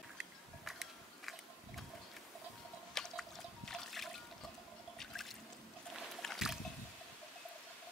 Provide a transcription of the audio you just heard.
(no speech)